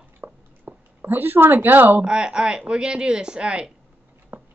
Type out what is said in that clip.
I just want to go. Alright, we're gonna do this. Alright.